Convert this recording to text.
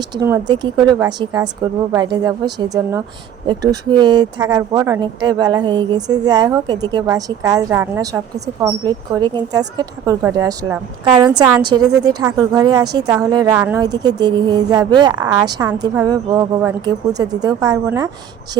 বৃষ্টির মধ্যে কি করে বাসি কাজ করব, বাইরে যাব, সেজন্য একটু শুয়ে থাকার পর অনেকটাই বেলা হয়ে গেছে। যাই হোক, এদিকে বাসি কাজ রান্না সব কিছু কমপ্লিট করে কিন্তু আজকে ঠাকুর ঘরে আসলাম। কারণ চান সেরে যদি ঠাকুর ঘরে আসি তাহলে রান্না ওইদিকে দেরি হয়ে যাবে, আর শান্তিভাবে ভগবানকে পুজো দিতেও পারবো না।